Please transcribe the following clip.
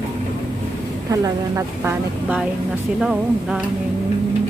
Talaga nagpanic buying na sila, oh. Ang daming.